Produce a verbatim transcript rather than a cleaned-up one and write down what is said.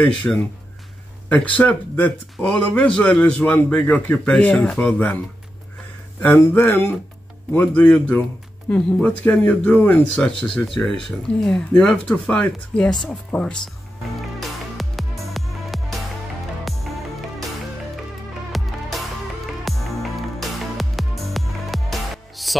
Except that all of Israel is one big occupation Yeah. for them. And then, what do you do? Mm-hmm. What can you do in such a situation? Yeah. You have to fight. Yes, of course.